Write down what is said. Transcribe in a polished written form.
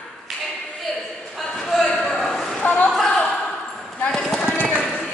Heels. Good girl. Tunnel. Tunnel. Now just turn and go.